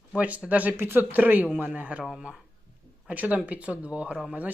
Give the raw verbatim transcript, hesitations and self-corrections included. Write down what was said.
Бачите, навіть п'ятсот три у мене грама. А що там п'ятсот два грама? Значить,